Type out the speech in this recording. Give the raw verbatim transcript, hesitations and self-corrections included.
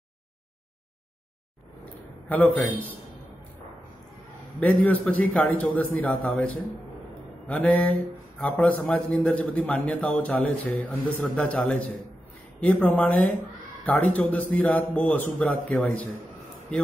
Hello friends, બે દિવસ પછી કાળી ચૌદસની રાત આવે છે અને આપણા સમાજની અંદર જે બધી માન્યતાઓ ચાલે છે, અંધશ્રદ્ધા ચાલે છે, એ પ્રમાણે કાળી ચૌદસની રાત બહુ અશુભ રાત કહેવાય છે. એ